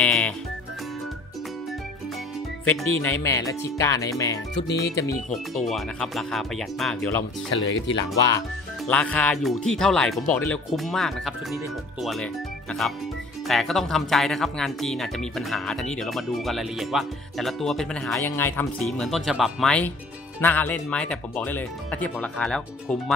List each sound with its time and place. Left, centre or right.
0.0 s music: centre
2.6 s speech: centre
4.6 s speech: left
5.3 s speech: centre
7.5 s speech: left
8.3 s speech: centre